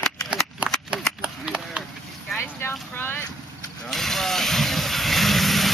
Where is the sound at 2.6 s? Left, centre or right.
Left.